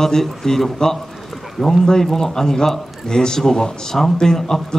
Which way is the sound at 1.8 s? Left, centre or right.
Centre.